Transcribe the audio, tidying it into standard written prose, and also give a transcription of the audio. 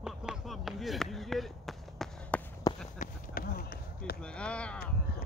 Pump, pump, pump. You can get it. You can get it. He's like, ah.